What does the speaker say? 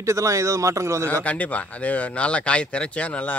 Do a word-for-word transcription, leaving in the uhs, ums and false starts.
இதெல்லாம் ஏதாவது மாற்றங்கள் வந்திருக்கா? கண்டிப்பாக, அது நல்லா காய் திரைச்சா நல்லா.